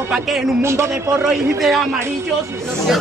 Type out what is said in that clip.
¿Pa' qué? En un mundo de porro y de amarillos.